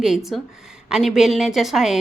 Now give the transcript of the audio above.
घ्यायचं आणि बेलण्याच्या सहाय्याने.